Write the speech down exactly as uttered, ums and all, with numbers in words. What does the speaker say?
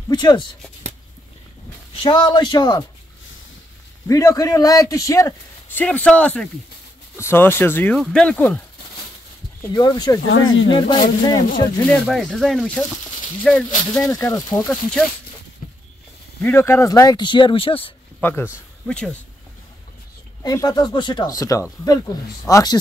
वुच हज शाल शाल। वीडियो करियो लाइक तो शेयर, सिर्फ सास रुपये। सास यू बिल्कुल। Your वुच हज डिजाइन जुनेर भाई, डिजाइन वुच हज जुनेर भाई, डिजाइन वुच हज, डिजाइनस कर हज फोकस वुच हज। वीडियो कर हज लाइक तो शेयर वुच हज। पक हज। वुच हज। अम पे गो स्टॉल। स्टॉल बिल्कुल। अख।